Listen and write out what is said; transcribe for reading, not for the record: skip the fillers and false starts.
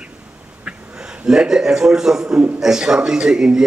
Led the efforts of to establish the India.